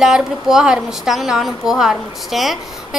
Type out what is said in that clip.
எல்லோரும் இப்படி போக ஆரம்பிச்சிட்டாங்க, நானும் போக ஆரம்பிச்சிட்டேன்.